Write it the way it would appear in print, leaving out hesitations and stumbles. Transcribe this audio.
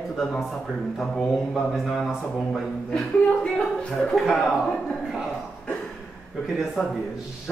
Da nossa pergunta bomba, mas não é a nossa bomba ainda. Meu Deus! Calma, calma. Eu queria saber,